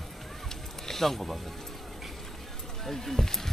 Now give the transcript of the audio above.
비싼 거 봐.